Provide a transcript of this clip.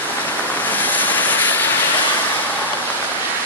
(no speech)